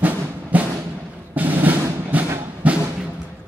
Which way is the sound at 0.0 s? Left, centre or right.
Right.